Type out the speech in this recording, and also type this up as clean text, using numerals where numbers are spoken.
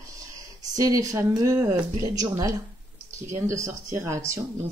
C'est les fameux bullet journal qui viennent de sortir à Action. Donc